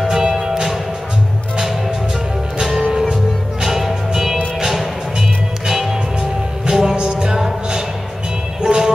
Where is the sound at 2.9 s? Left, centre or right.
Centre.